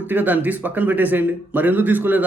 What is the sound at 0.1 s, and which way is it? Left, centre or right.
A man's voice, centre.